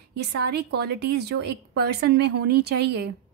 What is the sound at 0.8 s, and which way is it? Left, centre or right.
A woman's voice, right.